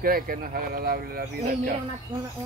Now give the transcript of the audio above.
¿Cree que no es agradable la vida acá? Mira, una.